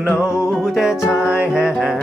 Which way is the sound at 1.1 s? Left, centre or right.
Centre.